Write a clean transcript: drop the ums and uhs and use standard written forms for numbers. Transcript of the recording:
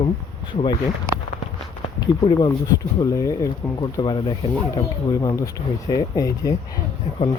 সবাইকে। কি পরিমাণ দুষ্ট হলে এরকম করতে পারে দেখেন, এটা কি পরিমাণ দুষ্ট হয়েছে। এই যে এখন।